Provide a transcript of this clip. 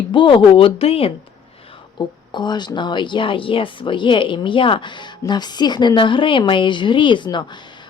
Богу, один. У кожного я є своє ім'я, на всіх не нагримаєш грізно.